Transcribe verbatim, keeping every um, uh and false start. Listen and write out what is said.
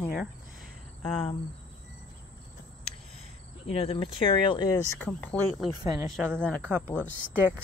Here. Um, you know, the material is completely finished other than a couple of sticks.